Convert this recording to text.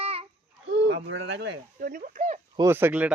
बांबुर्डा टाकलाय का? हो, सगळे.